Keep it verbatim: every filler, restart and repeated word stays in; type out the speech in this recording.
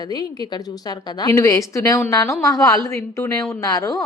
ఇంక ఇక్కడ చూసారు కదా, నేను వేస్తూనే ఉన్నాను, మా వాళ్ళు తింటూనే ఉన్నారు.